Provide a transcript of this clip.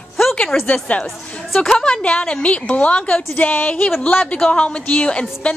Who can resist those? So come on down and meet Blanco today. He would love to go home with you and spend